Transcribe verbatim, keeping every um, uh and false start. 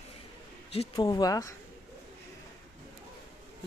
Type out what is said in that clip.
Juste pour voir.